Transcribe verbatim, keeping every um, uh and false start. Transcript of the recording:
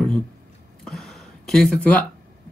警察は。